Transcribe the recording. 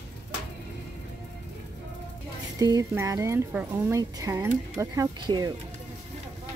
Steve Madden for only 10. Look how cute.